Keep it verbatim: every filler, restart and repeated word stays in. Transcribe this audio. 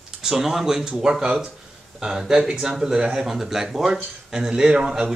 So now I'm going to work out uh, that example that I have on the blackboard, and then later on I will